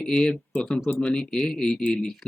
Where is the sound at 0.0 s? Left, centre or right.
Centre.